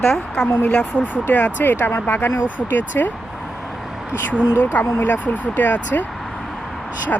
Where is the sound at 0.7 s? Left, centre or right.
Centre.